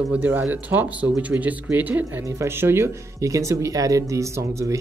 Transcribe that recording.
Over there at the top, so which we just created. And if I show you, you can see we added these songs over